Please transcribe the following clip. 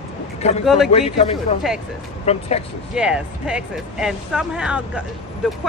Coming from where you coming from? Texas. From Texas. Yes, Texas. And somehow the